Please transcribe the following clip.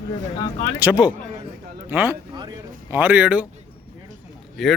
చెప్పు. 67 7.